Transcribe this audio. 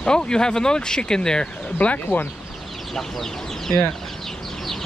Oh, you have another chicken there, a black one. Black one. Yeah.